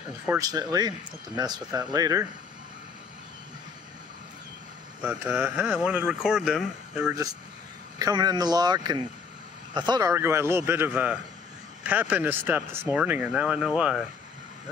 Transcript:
Unfortunately, I'll have to mess with that later. But I wanted to record them. They were just coming in the lock, and I thought Argo had a little bit of a pep in his step this morning, and now I know why.